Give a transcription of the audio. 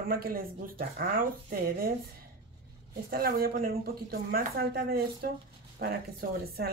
Forma que les gusta a ustedes. Esta la voy a poner un poquito más alta de esto para que sobresalga.